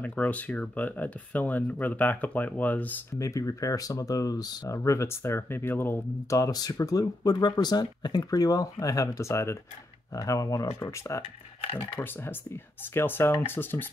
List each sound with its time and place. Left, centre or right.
0.0 s speech: centre
3.2 s speech: left
4.7 s speech: left
6.3 s speech: left
12.0 s speech: left